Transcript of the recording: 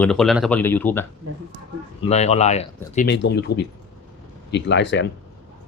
มื่นคนแล้วนะเฉพาะอยู่ใน YouTube นะ ในออนไลน์อ่ะที่ไม่ลง YouTube อีกหลายแสน